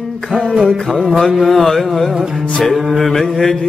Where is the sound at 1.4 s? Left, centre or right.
Centre.